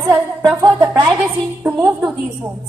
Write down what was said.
Prefer the privacy to move to these homes.